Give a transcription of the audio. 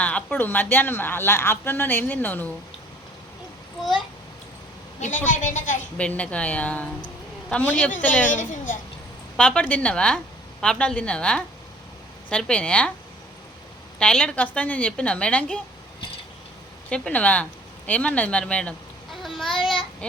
అప్పుడు మధ్యాహ్నం ఆఫ్టర్నూన్ ఏం తిన్నావు నువ్వు? ఇప్పుడు బెండకాయ. తమ్ముడు చెప్తలేడు. పాపడు తిన్నావా? పాపడాలు తిన్నావా? సరిపోయినాయా? టాయిలెట్కి వస్తానని చెప్పినావా మేడంకి? చెప్పినావా? ఏమన్నది మరి మేడం?